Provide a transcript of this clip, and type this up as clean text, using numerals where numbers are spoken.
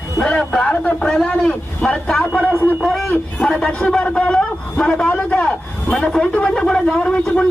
మన భారత ప్రధాని మన కాపాడాల్సింది పోయి మన దక్షిణ భారతంలో మన తాలూకా మన సెంటిమెంట్ కూడా గౌరవించకుండా.